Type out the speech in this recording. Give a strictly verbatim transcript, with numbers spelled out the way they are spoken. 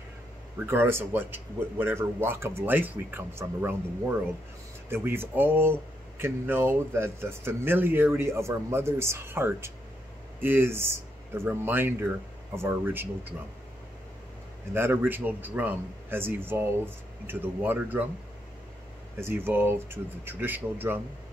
Regardless of what whatever walk of life we come from around the world, that we've all can know that the familiarity of our mother's heart is the reminder of our original drum. And that original drum has evolved into the water drum, has evolved to the traditional drum.